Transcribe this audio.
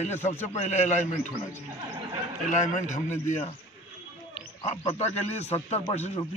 सबसे पहले अलाइनमेंट होना चाहिए। अलाइनमेंट हमने दिया। आप पता के लिए 70% रुपये।